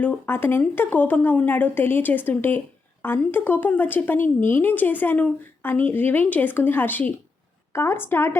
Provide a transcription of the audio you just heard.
అతనెంత కోపంగా ఉన్నాడో తెలియచేస్తుంటే అంత కోపం వచ్చే పని నేనేం చేశాను అని రివైండ్ చేసుకుంది హర్షి. Car start.